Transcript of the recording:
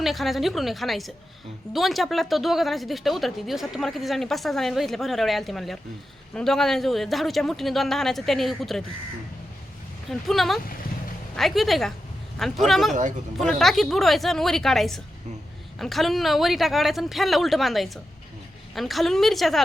नाही खाण्याचं आणि इकडून नाही खाणायचं. दोन चपलात तर दोघा जणांची दिष्ट उतरते दिवसात. तुम्हाला किती जणांनी, पाच सहा जणांनी बघितले, पाहुण्या एवढे आलते म्हणल्यावर. मग दोघा जणांचं झाडूच्या मुठीने दोनदा हाणायचं, त्यांनी उतरती. आणि पुन्हा मग ऐकू येतंय का? आणि पुन्हा मग ऐकतो, ऐकतो. पुन्हा टाकीत बुडवायचं आणि वरी काढायचं आणि खालून वरी टाका काढायचं आणि फॅनला उलटं बांधायचं आणि खालून मिरच्या.